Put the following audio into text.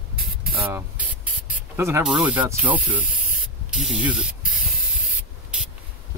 It doesn't have a really bad smell to it. You can use it.